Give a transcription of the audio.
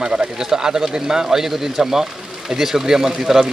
गर्दाखेरि जस्तो आजको दिनमा अहिलेको दिनसम्म देशको गृहमन्त्री त रवि।